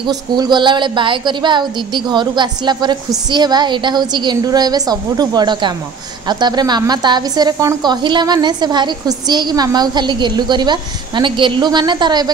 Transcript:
School ଗଲାବେଳେ bye କରିବା ଆଉ ଦିଦି ଘରକୁ ଆସିଲା ପରେ ଖୁସି ହେବା, ଏଇଟା ହେଉଛି ଗେଣ୍ଡୁର ଏବେ ସବୁଠୁ ବଡ଼ କାମ। ଆଉ ତାପରେ ମାମା ତା ବିଷୟରେ କ'ଣ କହିଲା ମାନେ ସେ ଭାରି ଖୁସି ହେଇକି ମାମାକୁ ଖାଲି ଗେଲୁ କରିବା, ମାନେ ଗେଲୁ ମାନେ ତାର ଏବେ।